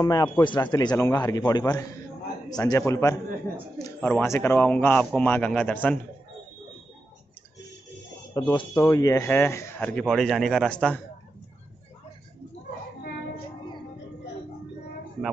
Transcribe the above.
मैं आपको इस रास्ते ले चलूँगा हर की पौड़ी पर, संजय पुल पर, और वहाँ से करवाऊँगा आपको माँ गंगा दर्शन। तो दोस्तों ये है हर की पौड़ी जाने का रास्ता। मैं।